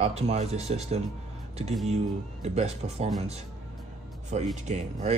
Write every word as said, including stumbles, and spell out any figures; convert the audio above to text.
Optimize your system to give you the best performance for each game, right?